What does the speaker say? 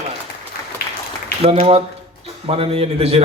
धन्यवाद माननीय नितेशजी.